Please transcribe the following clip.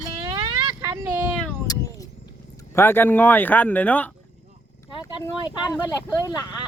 แล้วคันแนวนี่ พากันง่อยขั้นเลยเนาะ พากันง่อยคันเมื่อแหละเคยหลา